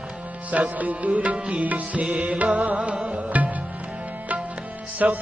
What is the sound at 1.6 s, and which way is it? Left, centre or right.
Music, right.